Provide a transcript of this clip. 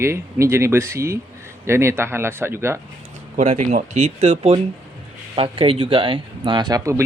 Okey, ni jenis besi. Yang ni tahan lasak juga. Korang tengok, kita pun pakai juga eh. Nah, siapa beli.